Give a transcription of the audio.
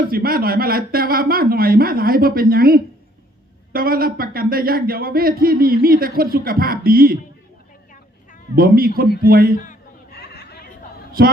สิมาหน่อยมาหลาย แต่ว่ามาหน่อยมาหลายบ่เป็นหยัง แต่ว่ารับประกันได้อย่างเดียวว่าเวทีนี้มีแต่คนสุขภาพดี บ่มีคนป่วย